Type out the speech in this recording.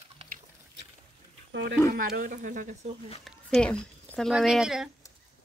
Pobre camarógrafo es la que sufre. Sí, solo ver.